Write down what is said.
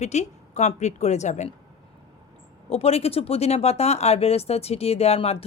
রেসিপিটি কমপ্লিট করে যাবেন। উপরে কিছু পুদিনা পাতা আর বেরেস্তা ছিটিয়ে দেওয়ার মাধ্যমে।